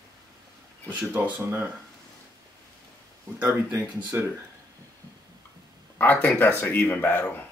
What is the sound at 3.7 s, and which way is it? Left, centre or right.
Speech, right.